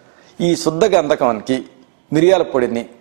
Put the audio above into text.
ఈ శుద్ధ గంధకానికి మిరియాల పొడిని